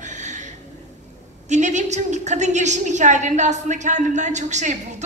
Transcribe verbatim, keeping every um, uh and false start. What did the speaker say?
Dinlediğim tüm kadın girişim hikayelerinde aslında kendimden çok şey buldum.